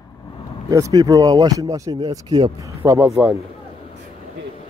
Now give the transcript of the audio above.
Yes, people, a washing machine escape from a van.